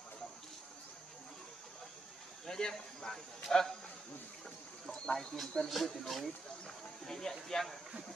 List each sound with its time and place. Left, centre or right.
2.4 s speech: centre
4.9 s speech: centre
5.7 s speech: centre